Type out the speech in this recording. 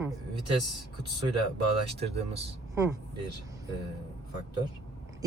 Vites kutusuyla bağdaştırdığımız bir faktör.